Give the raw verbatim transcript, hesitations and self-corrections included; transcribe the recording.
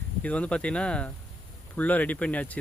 இது வந்து பார்த்திங்கன்னா ஃபுல்லாக ரெடி பண்ணியாச்சு.